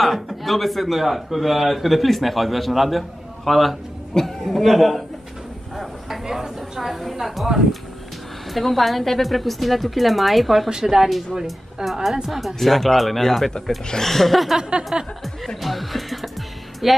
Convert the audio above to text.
Dobesedno ja, tako da please ne hodi več na radio. Hvala. Ne bom. Zdaj bom pa Alen tebe prepustila tukajle Maji, pol pa še Darji, izvoli. Alen, sem rekla? Si rekla Alen, ja, Ja. Peter še enkrat. Ja.